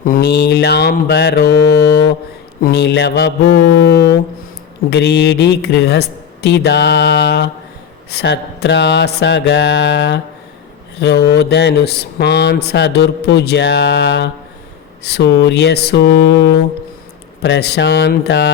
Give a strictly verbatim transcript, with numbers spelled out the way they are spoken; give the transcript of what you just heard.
நீலாம்பரோ நிலவபோ கிரீடிகிருஹஸ்திதா சத்ராசக ரோதனுஸ்மான் சதுர்புஜ சூரியசூ பிரசாந்த.